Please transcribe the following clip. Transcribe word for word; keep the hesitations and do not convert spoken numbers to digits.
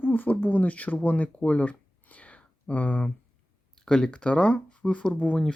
Вифарбований в червоний колір. Колектора вифарбовані.